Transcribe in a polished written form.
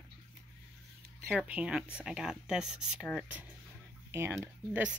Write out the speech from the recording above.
Pair of pants. I got this skirt and this